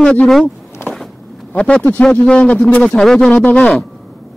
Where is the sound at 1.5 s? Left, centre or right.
Centre.